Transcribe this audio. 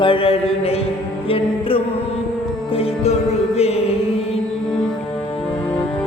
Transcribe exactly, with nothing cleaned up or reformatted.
கழலிணை என்றும் கைதொழுவேன்.